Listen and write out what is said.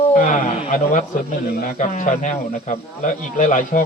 อนุวัฒน์01นะครับ Channel นะครับ แล้วอีกหลาย ๆ ช่อง